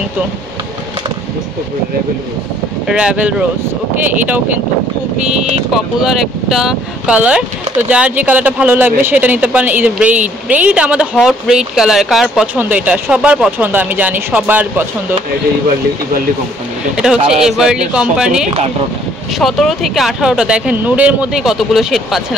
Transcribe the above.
কিন্তু র্যাভেল রোজ, ওকে, এটাও কিন্তু খুবই পপুলার একটা কালার। তো যার যে কালারটা ভালো লাগবে সেটা নিতে পারেন। এই যে রেড, রেড আমাদের hot red colour, কার পছন্দ? এটা সবার পছন্দ, আমি জানি সবার পছন্দ, আমি জানি সবার পছন্দ। এটা হচ্ছে এভারলি কোম্পানি, 17 থেকে 18টা। দেখেন নূরের মধ্যেই কতগুলো শেড পাচ্ছেন।